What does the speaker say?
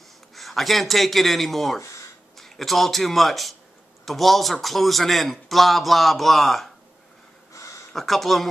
I can't take it anymore. It's all too much. The walls are closing in. Blah, blah, blah. A couple of more.